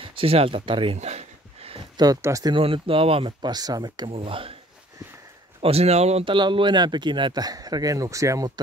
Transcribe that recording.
Sisältä tarina. Toivottavasti nuo nyt nuo avaimet passaa, mitkä mulla on. On täällä ollut enämpikin näitä rakennuksia, mutta